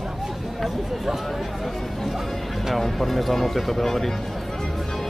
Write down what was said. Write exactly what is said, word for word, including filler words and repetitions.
А, он пармезан вот это говорит.